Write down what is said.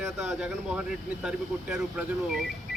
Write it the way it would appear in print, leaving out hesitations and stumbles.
నేత జగన్మోహన్ రెడ్డిని తరిమి కొట్టారు ప్రజలు.